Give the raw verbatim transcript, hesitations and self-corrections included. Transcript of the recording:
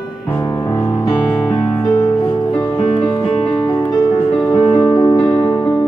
(no speech)